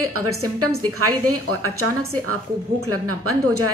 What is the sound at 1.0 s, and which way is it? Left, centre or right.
Speech, right.